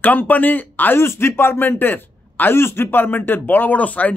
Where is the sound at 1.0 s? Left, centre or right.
Left.